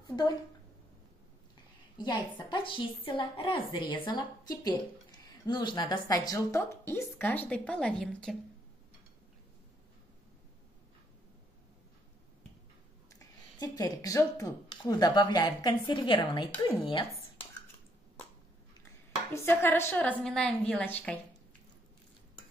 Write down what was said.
Вдоль. Яйца почистила, разрезала. Теперь нужно достать желток из каждой половинки. Теперь к желтку добавляем консервированный тунец. И все хорошо разминаем вилочкой.